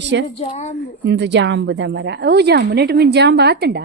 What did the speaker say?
ಇಂದು ಜಾಂಬುದ ಮರ. ಅವು ಜಾಂಬು ನೆಟ್ ಮೀನ್ ಜಾಂಬು ಆತಂಡ.